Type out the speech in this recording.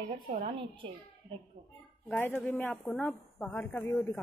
Tiger सो रहा नीचे, देखो। गाइस अभी मैं आपको ना बाहर का व्यू दिखा।